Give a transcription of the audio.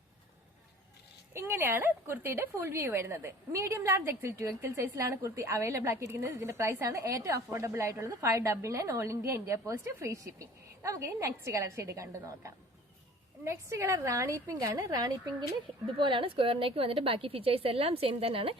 ഇങ്ങനെയാണ് കുർത്തിയുടെ full view വരുന്നത്. Medium, large, XL, 2XL സൈസിലാണ് കുർത്തി അവൈലബിൾ ആക്കിയിരിക്കുന്നത്. ഇതിന്റെ പ്രൈസ് ആണ് ഏറ്റവും അഫോർഡബിൾ ആയിട്ടുള്ളത്, 599, all India, India Post, free shipping. നമുക്കിനി next colour shade കണ്ടു നോക്കാം. നെക്സ്റ്റ് കളർ റാണി പിങ്ക് ആണ്. റാണി പിങ്കിന് ഇതുപോലാണ് സ്ക്വയർ നെക്ക് വന്നിട്ട് ബാക്കി ഫീച്ചേഴ്സ് എല്ലാം സെയിം തന്നെയാണ്.